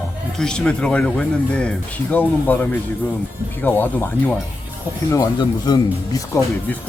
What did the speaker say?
2시쯤에 들어가려고 했는데 비가 오는 바람에 지금 비가 와도 많이 와요. 커피는 완전 무슨 미숫가루예요, 미숫가루.